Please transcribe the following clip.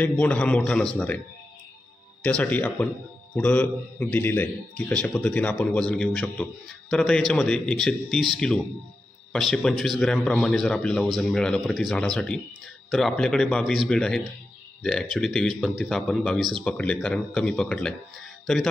एक बोंड हा मोठा नसणार आहे. त्यासाठी आपण पुढं दिलेलं आहे की कशा पद्धतीनं आपण वजन घेऊ शकतो. तर आता याच्यामध्ये 130 किलो 525 ग्रॅमप्रमाणे जर आपल्याला वजन मिळालं प्रति झाडासाठी, तर आपल्याकडे 22 बेड आहेत, जे ॲक्च्युली 23, पण तिथं आपण 22च पकडले कारण कमी पकडलं आहे. तर इथं.